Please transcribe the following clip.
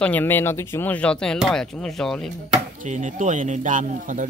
Txoj nyuag me no twb tsis muaj zog, txoj nyuag loj yom tsis muaj zog li. Ces nws tuaj nws dam qhov ntawd.